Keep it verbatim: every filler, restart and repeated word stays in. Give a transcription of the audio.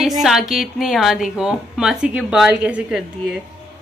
ये साकेत ने यहाँ देखो मासी के बाल कैसे कर दिए।